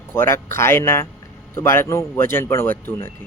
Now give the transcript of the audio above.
ખોરાક ખાય ના તો બાળકનું વજન પણ વધતું નથી.